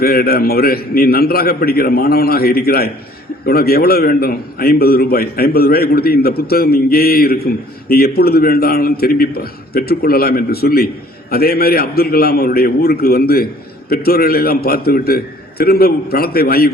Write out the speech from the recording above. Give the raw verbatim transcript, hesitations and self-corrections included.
இடம் அவர், நீ நன்றாக படிக்கிற மாணவனாக இருக்கிறாய், உனக்கு எவ்வளவு வேண்டும்? ஐம்பது ரூபாய். ஐம்பது ரூபாய் கொடுத்து இந்த புத்தகம் இங்கேயே இருக்கும், நீ எப்பொழுது வேண்டாலும் திரும்பி பெற்றுக்கொள்ளலாம் என்று சொல்லி, அதே மாதிரி அப்துல் கலாம் அவருடைய ஊருக்கு வந்து பெற்றோர்களெல்லாம் பார்த்துவிட்டு திரும்ப பணத்தை வாங்கி.